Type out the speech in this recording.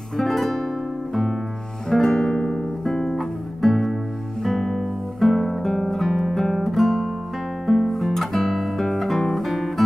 (no speech)